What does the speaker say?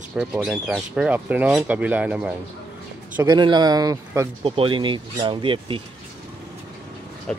Pollen transfer. After nun, kabila naman. So ganun lang ang pagpo-pollinate ng VFT. At